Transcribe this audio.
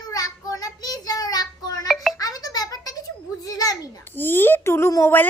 রাগ করো না প্লিজ, যেন রাগ করো না। আমি তো ব্যাপারটা কিছু বুঝলামই না। কি টুলু মোবাইলে।